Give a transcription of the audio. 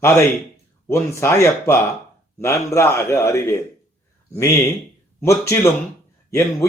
அதை உன் சாயப்பா நன்றாக அறிவேன். நீ முற்றிலும் என்.